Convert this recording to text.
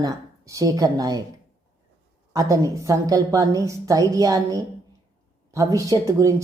శేఖర్ నాయక్ అతని సంకల్పాన్ని, స్థైర్యాన్ని, భవిష్యత్తు గురించి.